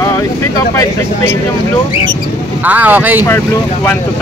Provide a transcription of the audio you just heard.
Split of 5, split tail yung blue. Ah, okay. Far blue, 1 to